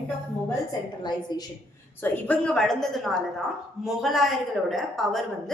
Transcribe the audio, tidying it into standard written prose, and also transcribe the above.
Of Mughal centralisation. So இவங்க வளர்ந்ததுனால தான் முகலாயர்களோட power வந்து.